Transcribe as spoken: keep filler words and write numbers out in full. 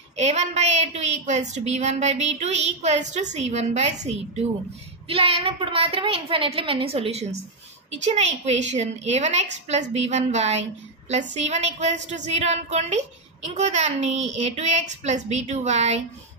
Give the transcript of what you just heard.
A one by A two equals to B one by B two equals to C one by C two. ఇలా అయినప్పుడు మాత్రమే infinitely many solutions. ఇచ్చిన equation A one x plus B one y plus C one equals to zero అనుకోండి. ఇంకో దాన్ని A two x plus B two y.